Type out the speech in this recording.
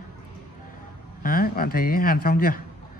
Đấy, bạn thấy hàn xong chưa?